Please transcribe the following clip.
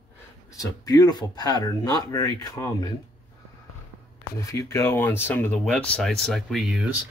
It's a beautiful pattern, not very common. And if you go on some of the websites like we use,